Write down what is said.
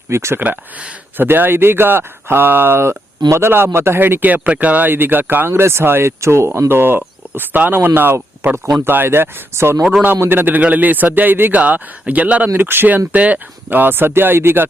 ವೀಕ್ಷಕರೇ, ಸದ್ಯ ಇದೀಗ ಮೊದಲ ಮತ ಎಣಿಕೆಯ ಪ್ರಕಾರ ಇದೀಗ ಕಾಂಗ್ರೆಸ್ ಹೆಚ್ಚು ಒಂದು ಸ್ಥಾನವನ್ನ ಪಡೆದುಕೊಳ್ತಾ ಇದೆ. ಸೊ ನೋಡೋಣ ಮುಂದಿನ ದಿನಗಳಲ್ಲಿ. ಸದ್ಯ ಇದೀಗ ಎಲ್ಲರ ನಿರೀಕ್ಷೆಯಂತೆ ಸದ್ಯ ಇದೀಗ.